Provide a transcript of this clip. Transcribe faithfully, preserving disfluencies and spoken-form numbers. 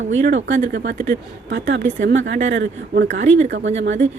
உயிரோட உட்காந்துருக்க பார்த்துட்டு பார்த்தா அப்படியே செம்ம காண்டாறாரு. உனக்கு அறிவு இருக்கா கொஞ்சமாவது?